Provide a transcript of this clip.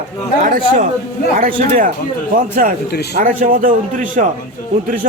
250, 250 টাকা, 50, 250 50, 2900, 2900।